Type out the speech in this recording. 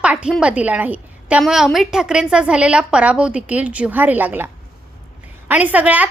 पाठिंबा दिला नाही. त्यामुळे अमित ठाकरेंचा झालेला पराभव देखील जिव्हारी लागला. आणि सगळ्यात